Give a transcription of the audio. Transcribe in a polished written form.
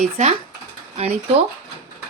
घ्यायचा आणि तो.